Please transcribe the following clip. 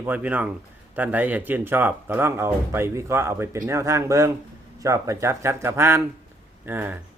พ่อพี่น้องท่านใดที่ชื่นชอบก็ลองเอาไปวิเคราะห์เอาไปเป็นแนวทางเบิงชอบก็จัดขัดกระพาน